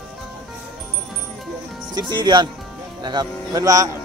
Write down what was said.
14 เดือนนะครับ เพิ่นว่า